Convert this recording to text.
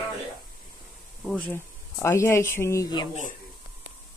Уже. А я еще не ем.